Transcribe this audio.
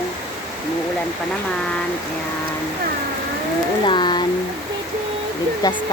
Umuulan pa naman. Ayan. Umuulan. Ligtas.